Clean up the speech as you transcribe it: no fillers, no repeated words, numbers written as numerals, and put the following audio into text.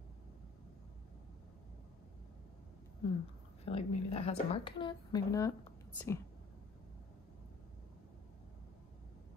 I feel like maybe that has a mark in it. Maybe not. Let's see.